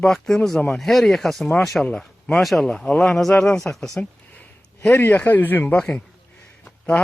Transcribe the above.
Baktığımız zaman her yakası maşallah. Maşallah. Allah nazardan saklasın. Her yaka üzüm bakın. Daha